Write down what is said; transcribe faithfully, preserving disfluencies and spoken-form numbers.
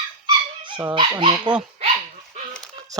Sa ano ko.